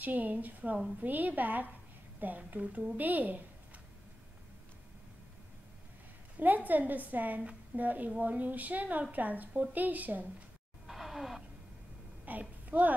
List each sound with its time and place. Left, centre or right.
0.0 s a woman's voice: right
6.3 s a woman's voice: right
10.9 s a sound: centre
12.3 s a woman's voice: right